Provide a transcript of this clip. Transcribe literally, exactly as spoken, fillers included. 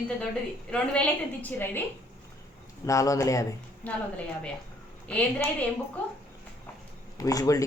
ఇంత దొడ్డుది రెండు వేలు అయితే ఎంత ఇచ్చిర్రా ఇది? నాలుగు వందల యాభై. నాలుగు వందల యాభై. ఏందిరా ఇది, ఏం బుక్? విజువల్.